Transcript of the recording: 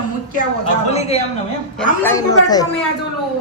મૂકી આવો જાઓ. ભૂલી ગઈ એમને એમ. આમને કબાટમાં મેં આજ ઓલું.